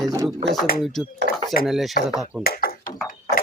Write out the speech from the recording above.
Facebook page এবং YouTube চ্যানেলের সাথে থাকুন।